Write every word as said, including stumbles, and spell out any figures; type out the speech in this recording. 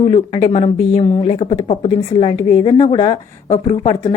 అంటే మనం బియ్యము లేకపోతే పప్పు దినుసులు లాంటివి ఏదన్నా కూడా పురుగు పడుతున్నాయి.